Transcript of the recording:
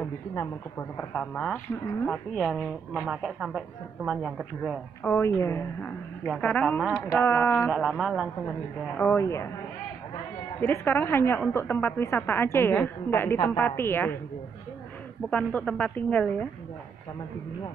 Bikin Hamengkubuwono pertama, tapi yang memakai sampai cuman yang kedua. Oh iya. Yang sekarang pertama nggak lama langsung meninggal. Oh iya. Jadi sekarang hanya untuk tempat wisata aja ya, nggak ditempati ya? Bukan untuk tempat tinggal ya? Enggak, zaman dulunya.